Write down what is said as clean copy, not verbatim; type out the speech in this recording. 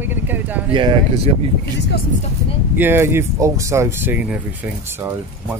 We're going to go down anyway. Yeah, because it's got some stuff in it. Yeah, you've also seen everything, so.